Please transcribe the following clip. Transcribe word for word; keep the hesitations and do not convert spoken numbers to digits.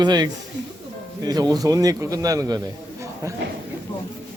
여기서 이제 옷, 옷 입고 끝나는 거네.